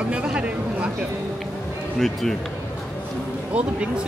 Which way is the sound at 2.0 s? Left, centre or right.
Centre.